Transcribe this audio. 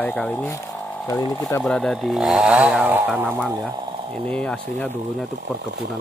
Kali ini kita berada di areal tanaman ya. Ini aslinya dulunya itu perkebunan.